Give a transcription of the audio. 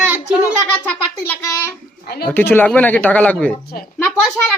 চিনি লাগা, চাপাতি লাগে। আর কিছু লাগবে নাকি টাকা লাগবে? না, পয়সা।